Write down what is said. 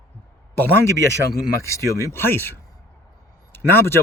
Babam gibi yaşamak istiyor muyum? Hayır. Ne yapacağım?